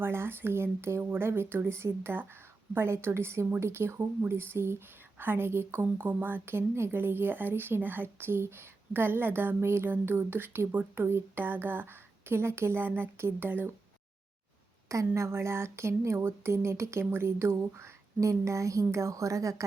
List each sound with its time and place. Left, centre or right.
0.0 s speech: right
14.8 s speech: right